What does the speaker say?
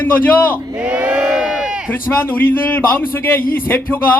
거죠? 네. 그렇지만 우리들 마음속에 이 세 표가